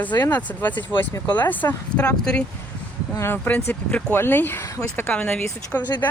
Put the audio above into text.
Резина, це 28 колеса в тракторі. В принципі, прикольний. Ось така навісочка вже йде.